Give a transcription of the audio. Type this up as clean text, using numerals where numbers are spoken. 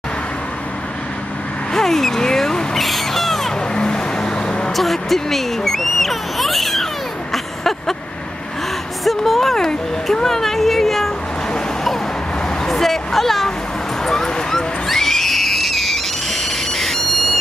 Hey, you. Talk to me. Some more. Come on, I hear ya. Say hola.